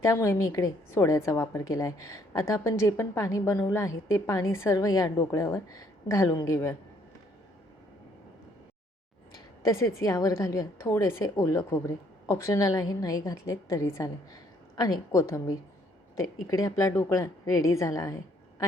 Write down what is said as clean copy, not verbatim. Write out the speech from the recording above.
त्यामुळे मी इकडे सोड्याचा वापर केला आहे. आता आपण जे पण पाणी बनवलं आहे ते पाणी सर्व या ढोकळ्यावर घालून घेऊया. तसेच यावर घालूया थोडेसे ओलं खोबरे, ऑप्शनल आहे, नाही घातले तरी चालेल, आणि कोथिंबीर. तर इकडे आपला ढोकळा रेडी झाला आहे.